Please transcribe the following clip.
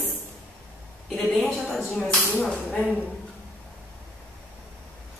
Ele é bem achatadinho assim, ó, tá vendo?